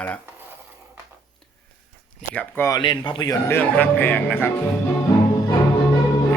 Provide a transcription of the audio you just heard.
แล้ว นี่ครับก็เล่นภาพยนตร์เรื่องฮักแพงนะครับ